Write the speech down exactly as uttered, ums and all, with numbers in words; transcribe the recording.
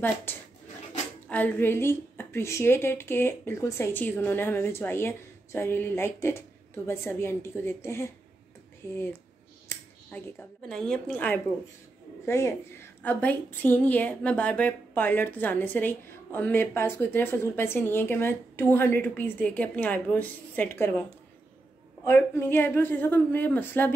But I really appreciate it कि बिल्कुल सही चीज़ उन्होंने हमें भिजवाई है। So I really like it. तो बस अभी आंटी को देते हैं, तो फिर आगे का बनाइए अपनी आईब्रोज। सही है। अब भाई सीन ये है, मैं बार बार पार्लर तो जाने से रही और मेरे पास कोई इतने फजूल पैसे नहीं है कि मैं two hundred rupees दे के अपनी आईब्रोज सेट करवाऊँ। और मेरी आईब्रोज ऐसा कोई मेरा मसला भी।